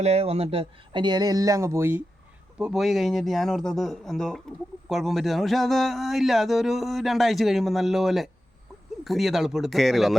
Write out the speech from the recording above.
വന്നിട്ട് അതിന്റെ ഇലയെല്ലാം അങ്ങ് പോയി. പോയി കഴിഞ്ഞിട്ട് ഞാനോർത്തത് എന്തോ കുഴപ്പം പറ്റിയതാണ്. പക്ഷേ അത് ഇല്ല, അതൊരു രണ്ടാഴ്ച കഴിയുമ്പോൾ നല്ലപോലെ പുതിയ തളുപ്പെടുത്ത് കയറി വന്നു.